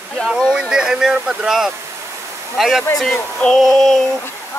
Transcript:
No, hindi. Ay, meron pa drop. Ay, at si... Oh!